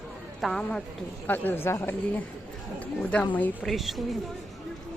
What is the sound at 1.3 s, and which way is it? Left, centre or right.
Speech, left.